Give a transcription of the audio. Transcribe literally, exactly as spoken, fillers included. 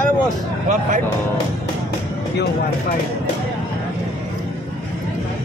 Ano, boss? one five? So, Yung one five.